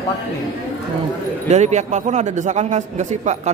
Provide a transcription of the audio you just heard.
Dari pihak platform ada desakan nggak sih Pak?